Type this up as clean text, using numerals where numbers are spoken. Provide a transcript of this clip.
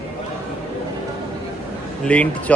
Lindt.